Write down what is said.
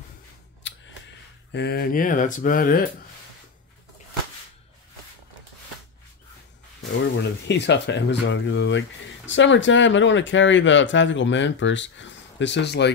And yeah, that's about it. I ordered one of these off of Amazon because I was like, summertime, I don't want to carry the tactical man purse. This is like